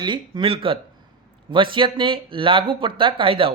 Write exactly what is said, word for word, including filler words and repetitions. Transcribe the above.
મિલકત. વસિયતને લાગુ પડતા કાયદાઓ.